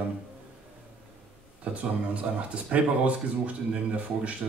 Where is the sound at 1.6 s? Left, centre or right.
Right.